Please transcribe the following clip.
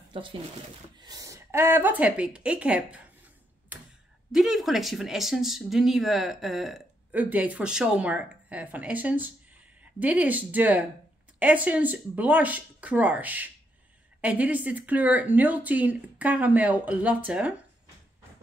Dat vind ik leuk. Wat heb ik? Ik heb de nieuwe collectie van Essence. De nieuwe update voor zomer van Essence. Dit is de Essence Blush Crush. En dit is dit kleur 010 Caramel Latte.